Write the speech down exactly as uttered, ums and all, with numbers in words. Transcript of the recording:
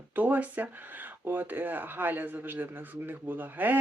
Тося. От, е, Галя завжди в них, в них була.